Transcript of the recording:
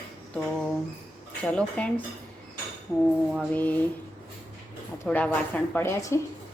તો ચલો ફ્રેન્ડ્સ, હું હવે આ થોડા વાસણ પડ્યા છે.